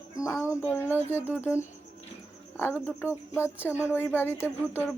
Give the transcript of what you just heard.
মাও বললো যে দুজন আরও দুটো বাচ্চা আমার ওই বাড়িতে ভূতোর।